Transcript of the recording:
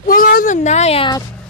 We're on the Nyack.